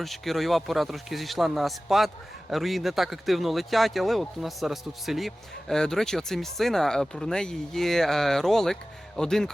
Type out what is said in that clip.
Трошечки ройова пора трошки зійшла на спад, рої не так активно летять, але от у нас зараз тут в селі. До речі, оця місцина, про неї є ролик. Один.